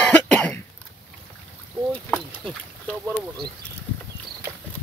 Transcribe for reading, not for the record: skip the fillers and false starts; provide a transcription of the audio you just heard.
ওই কি সব বড় বড়।